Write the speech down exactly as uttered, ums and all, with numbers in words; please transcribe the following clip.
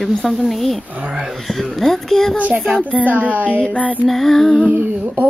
Give them something to eat. All right, let's do it. Let's give them Check out the something to eat right now. Ew. Oh.